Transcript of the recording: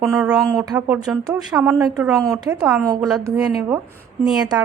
কোনো রং ওঠা পর্যন্ত, সামান্য একটু রং ওঠে, তো আমি ওগুলো ধুয়ে নেব। নিয়ে।